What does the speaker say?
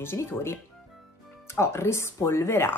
Genitori, ho rispolverato.